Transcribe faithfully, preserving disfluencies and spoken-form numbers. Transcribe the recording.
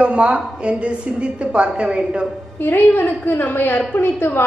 என்று சிந்தித்து பார்க்க வேண்டும். இறைவனுக்கு நம்மை அர்ப்பணித்து.